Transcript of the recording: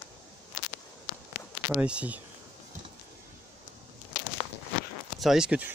Voilà ici. Ça risque de